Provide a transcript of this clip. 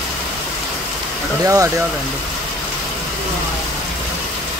अटियावा अटियावा।